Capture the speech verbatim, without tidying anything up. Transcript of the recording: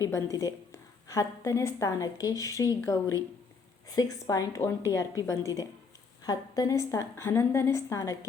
P ಬಂದಿದೆ. ಹತ್ತನೇ ಸ್ಥಾನಕ್ಕೆ Shri Gauri six point one T R P ಬಂದಿದೆ. ಹತ್ತನೇ ಸ್ಥಾ ಹನ್ನೊಂದನೇ ಸ್ಥಾನಕ್ಕೆ.